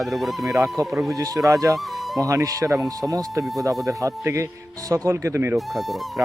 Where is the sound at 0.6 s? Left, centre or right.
Right.